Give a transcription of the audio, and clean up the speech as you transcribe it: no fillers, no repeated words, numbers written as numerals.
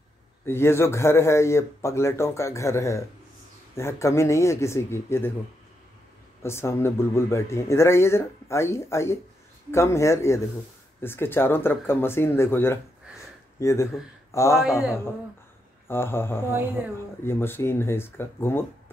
ये जो घर है ये पगलेटों का घर है, यहाँ कमी नहीं है किसी की। ये देखो, और सामने बुलबुल बैठी है। इधर आइए जरा, आइए आइए, कम here. ये देखो इसके चारों तरफ का मशीन देखो जरा, ये देखो, आ हा हा हा आ हा हा हा, ये मशीन है इसका। घूमो।